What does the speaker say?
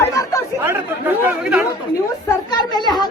ನೀವು ಸರ್ಕಾರ ಮೇಲೆ.